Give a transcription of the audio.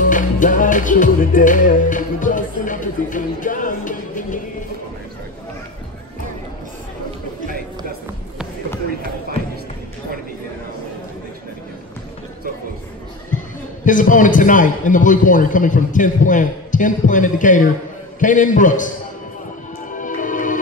Right through the day, we just in a pretty thing. Hey, Dustin, before you have a fight, just want to be in and out. Mention that again. So close. His opponent tonight in the blue corner, coming from 10th Planet Decatur, Kanan Brooks.